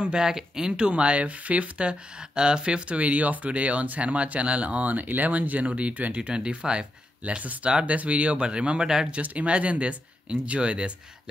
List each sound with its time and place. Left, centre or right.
0.0 s speech: centre
3.0 s speech: right
9.1 s speech: right